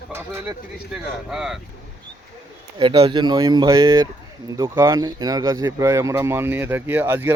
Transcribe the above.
এটা হচ্ছে নঈম ভাইয়ের দোকান, এনার কাছে প্রায় আমরা মাল নিয়ে থাকি। আজকের।